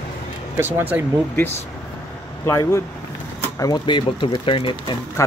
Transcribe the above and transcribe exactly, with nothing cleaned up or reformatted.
Because once I move this plywood, I won't be able to return it and cut.